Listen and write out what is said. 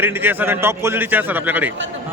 गॅरंटीचे असतात आणि टॉप क्वालिटीचे असतात आपल्याकडे.